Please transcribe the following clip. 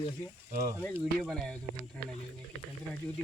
અમે એક વિડીયો બનાવ્યો હતો તંત્રને લઈને કે તંત્ર હજુ સુધી.